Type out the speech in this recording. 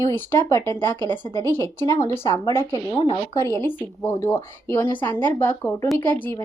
ನೀವು ಇಷ್ಟಪಟ್ಟಂತಹ ಕೆಲಸದಲ್ಲಿ ಹೆಚ್ಚಿನ ಒಂದು ಸಂಬಳಕ್ಕೆ ನೀವು ನೌಕರಿಯಲ್ಲಿ ಸಿಗ್ಬೋದು. ಈ ಒಂದು ಸಂದರ್ಭ ಕೌಟುಂಬಿಕ ಜೀವನ.